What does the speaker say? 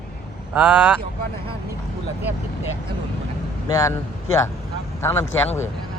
เดี๋ยวก่อนนะฮะนี่คุณละแทบติดแตกถนนหมดนะ แมนเพี่ย ทางน้ำแข็งพี่